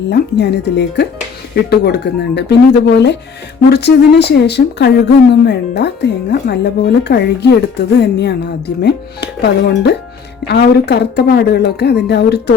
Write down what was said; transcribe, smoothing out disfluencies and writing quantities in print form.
ഞാനിതിലേക്ക് ഇട്ട് കൊടുക്കുന്നുണ്ട്. പിന്നെ ഇതുപോലെ മുറിച്ചതിന് ശേഷം കഴുകൊന്നും വേണ്ട, തേങ്ങ നല്ലപോലെ കഴുകിയെടുത്തത് തന്നെയാണ് ആദ്യമേ. അപ്പം അതുകൊണ്ട് ആ ഒരു കറുത്ത പാടുകളൊക്കെ അതിന്റെ ആ ഒരു